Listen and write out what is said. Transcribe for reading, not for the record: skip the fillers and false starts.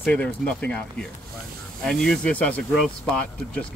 Say there's nothing out here, and use this as a growth spot to just.